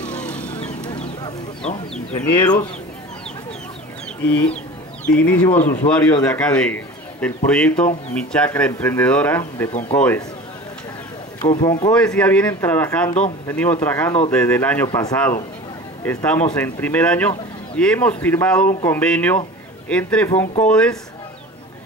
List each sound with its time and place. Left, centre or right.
0.0 s vehicle: centre
2.3 s speech: centre
5.0 s a man's voice: centre
9.7 s speech: left
9.9 s speech: centre
11.4 s speech: centre
11.9 s a man's voice: centre